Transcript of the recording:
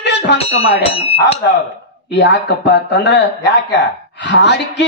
ಢೊಂಕ ಮಾಡ್ಯಾನ. ಹೌದೌದು. ಯಾಕಪ್ಪ ಅಂತಂದ್ರ ಯಾಕ ಹಾಡಿಕೆ.